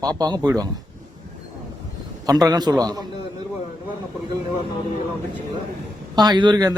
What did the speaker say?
பார்ப்பாங்க, போயிடுவாங்க, பண்ணுறாங்கன்னு சொல்லுவாங்க. நிவாரணப் பொருட்கள், நிவாரண உதவிகள்லாம் வந்துருச்சுங்களா? இது வரைக்கும் எந்த